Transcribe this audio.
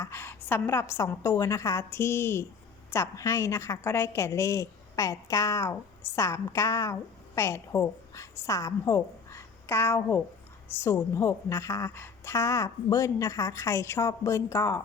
สำหรับ 2 ตัวนะคะที่จับให้นะคะก็ได้แก่เลข 89 39 86 36 96 06 นะคะ ถ้าเบิ้ลนะคะ ใครชอบเบิ้ลก็